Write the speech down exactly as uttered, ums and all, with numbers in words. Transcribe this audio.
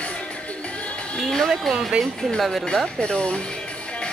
Y no me convencen, la verdad, pero...